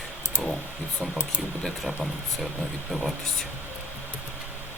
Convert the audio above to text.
То від зомбаків буде треба нам все одно відбиватися.